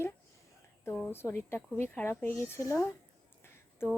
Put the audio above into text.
তো শরীরটা খুবই খারাপ হয়ে গেছিলো। তো।